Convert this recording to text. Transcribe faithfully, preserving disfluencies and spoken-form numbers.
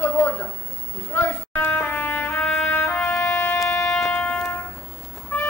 Vođa. Ustroji.